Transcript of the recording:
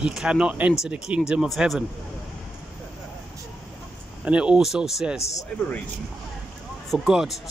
He cannot enter the kingdom of heaven. And it also says, for God